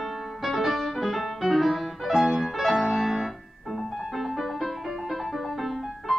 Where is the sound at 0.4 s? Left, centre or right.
Centre.